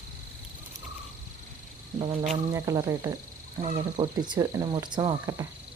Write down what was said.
നല്ല മഞ്ഞ കളറായിട്ട് അതിനെ പൊട്ടിച്ച് അതിനെ മുറിച്ച് നോക്കട്ടെ.